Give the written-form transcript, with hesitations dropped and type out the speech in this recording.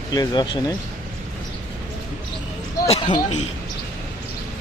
Place আসে নাই।